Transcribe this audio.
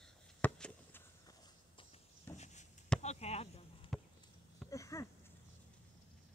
Okay, I'm done.